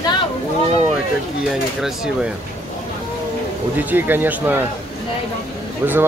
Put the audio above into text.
Ой, какие они красивые. У детей, конечно, вызывают.